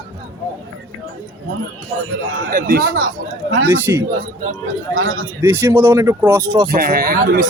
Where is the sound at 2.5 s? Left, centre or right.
Right.